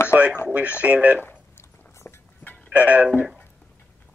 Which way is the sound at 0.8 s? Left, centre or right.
Right.